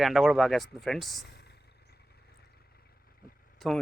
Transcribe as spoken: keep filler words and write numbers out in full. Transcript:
ఎండ కూడా బాగా వేస్తుంది ఫ్రెండ్స్. మొత్తం.